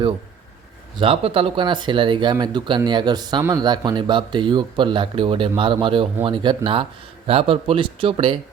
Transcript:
રાપર તાલુકાના સેલારી ગામે દુકાનની આગળ સામાન રાખવાની બાબતે યુવક પર લાકડી વડે માર માર્યો હોવાની ઘટના રાપર પોલીસ ચોપડે.